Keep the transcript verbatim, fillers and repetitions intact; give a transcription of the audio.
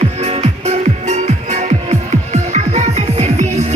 A placek se zjeść.